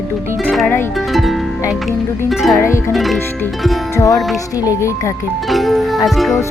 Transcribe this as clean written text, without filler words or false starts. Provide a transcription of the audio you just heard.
দুদিন ছাড়াই, একদিন দুদিন ছাড়াই এখানে বৃষ্টি, ঝড় বৃষ্টি লেগেই থাকে। আজকেও।